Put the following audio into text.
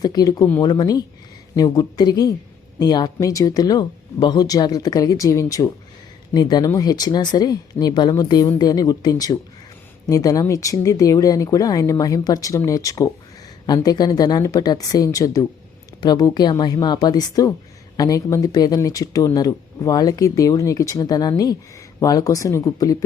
కీడుకు మూలమని నీవు గుర్తిరిగి నీ ఆత్మీయ జీవితంలో బహు జాగ్రత్త కలిగి జీవించు. నీ ధనము హెచ్చినా సరే నీ బలము దేవుందే అని గుర్తించు. నీ ధనం ఇచ్చింది దేవుడే అని కూడా ఆయన్ని మహింపరచడం నేర్చుకో. అంతేకాని ధనాన్ని బట్టి అతిశయించొద్దు. ప్రభువుకే ఆ మహిమ ఆపాదిస్తూ అనేక మంది పేదలు నీ చుట్టూ ఉన్నారు. వాళ్ళకి దేవుడు నీకు ఇచ్చిన ధనాన్ని వాళ్ళ కోసం నువ్వు గుప్పులిప్పి.